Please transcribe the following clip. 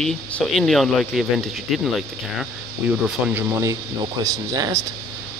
So in the unlikely event that you didn't like the car, we would refund your money, no questions asked.